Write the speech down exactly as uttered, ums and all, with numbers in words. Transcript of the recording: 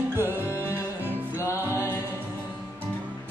Bird fly.